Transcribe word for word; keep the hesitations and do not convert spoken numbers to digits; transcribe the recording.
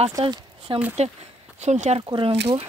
Astăzi, sâmbătă, sunt iar cu rândul.